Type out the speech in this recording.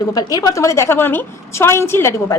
গোপাল। এরপর তোমাদের দেখাবো আমি 6 ইঞ্চির লাড্ডু গোপাল।